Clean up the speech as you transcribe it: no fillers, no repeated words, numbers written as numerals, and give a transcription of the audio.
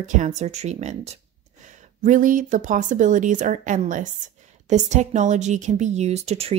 Cancer treatment. Really, the possibilities are endless. This technology can be used to treat